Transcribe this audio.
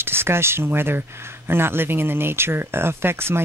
Discussion whether or not living in the nature affects my